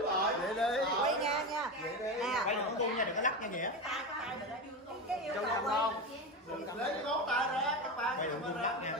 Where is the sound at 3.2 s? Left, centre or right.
Left.